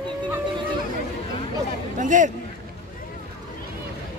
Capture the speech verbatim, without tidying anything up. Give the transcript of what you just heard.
Tanzir.